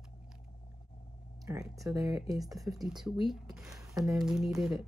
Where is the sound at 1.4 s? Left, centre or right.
Centre.